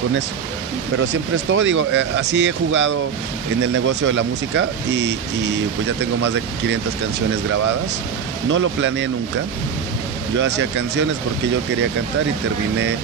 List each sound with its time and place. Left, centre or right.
1.5 s speech: right
8.5 s speech: right
10.4 s speech: right